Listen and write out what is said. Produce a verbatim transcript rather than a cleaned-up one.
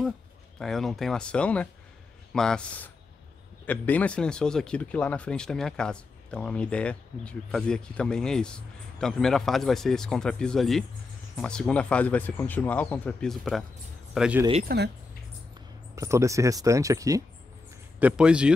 Aí eu não tenho ação, né? Mas é bem mais silencioso aqui do que lá na frente da minha casa. Então a minha ideia de fazer aqui também é isso. Então a primeira fase vai ser esse contrapiso ali. Uma segunda fase vai ser continuar o contrapiso para para direita, né? Para todo esse restante aqui. Depois disso,